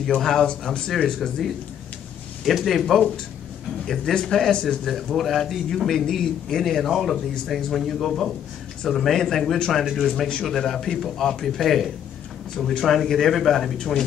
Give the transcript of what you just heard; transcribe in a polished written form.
Your house. I'm serious, because if they vote, if this passes the voter ID, you may need any and all of these things when you go vote. So the main thing we're trying to do is make sure that our people are prepared. So we're trying to get everybody between